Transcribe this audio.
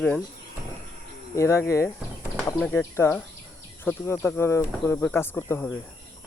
এর আগে আপনাকে একটা সতর্কতা করে কাজ করতে হবে।